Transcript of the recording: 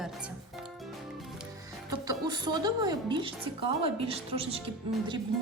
Тобто у содової більш цікава, більш трошечки дрібніша.